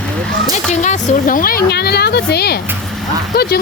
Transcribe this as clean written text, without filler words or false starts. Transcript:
Nej tsis nqa xuv hloov nyas li los koj txiv? Koj tsis.